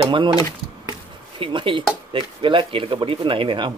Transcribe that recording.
จังมันวันนี้ ปีใหม่ แต่เวลากิ๋นก็บ่ดีไปไหนเนี่ย เอา